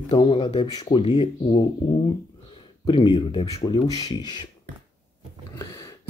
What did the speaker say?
Então, ela deve escolher o primeiro, deve escolher o X.